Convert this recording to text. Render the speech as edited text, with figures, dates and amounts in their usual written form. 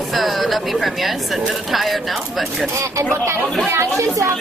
Lovely premieres. A little tired now, but good. And what kind of reactions you have?